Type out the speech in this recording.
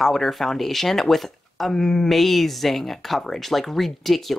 Powder foundation with amazing coverage, like ridiculous.